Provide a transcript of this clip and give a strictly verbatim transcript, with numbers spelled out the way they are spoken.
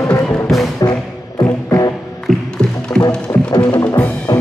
(no speech)